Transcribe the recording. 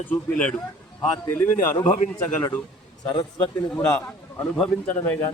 చూపిలేడు. ఆ తెలివిని అనుభవించగలడు. సరస్వతిని కూడా అనుభవించడమే కానీ.